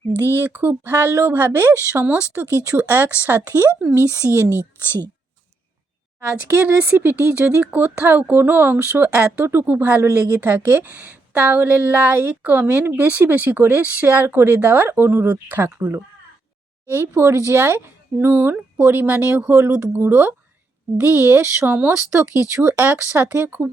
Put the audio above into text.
দিয়ে খুব ভালোভাবে সমস্ত কিছু একসাথে মিশিয়ে নিচ্ছি। আজকের রেসিপিটি যদি কোথাও কোনো অংশ এতটুকু ভালো লেগে থাকে, তাহলে লাইক, কমেন্ট, বেশি বেশি করে শেয়ার করে দেওয়ার অনুরোধ থাকলো। এই পর্যায়ে নুন, পরিমাণে হলুদ গুঁড়ো দিয়ে সমস্ত কিছু একসাথে খুব।